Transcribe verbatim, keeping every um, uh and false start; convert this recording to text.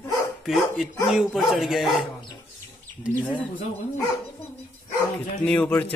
इतनी ऊपर चढ़ गया ये, दिख रहा है कितनी ऊपर।